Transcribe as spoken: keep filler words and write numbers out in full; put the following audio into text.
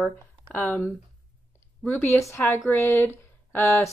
Um, Rubeus Hagrid, uh,